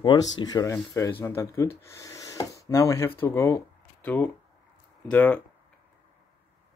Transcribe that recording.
Worse if your amplifier is not that good. Now we have to go to the